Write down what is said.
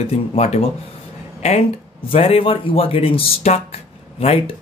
Everything, whatever. And wherever you are getting stuck, right?